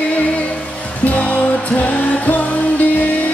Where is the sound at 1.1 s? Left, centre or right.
Left.